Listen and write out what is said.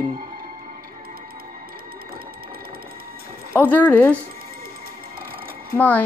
Oh, there it is. Mine.